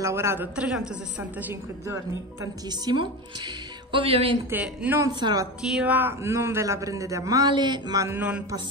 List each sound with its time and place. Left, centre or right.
0.0 s a man's voice: centre
4.5 s a man's voice: centre
5.6 s a man's voice: centre